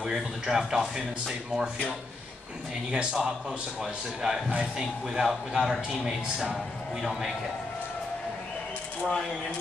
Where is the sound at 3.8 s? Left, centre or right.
Centre.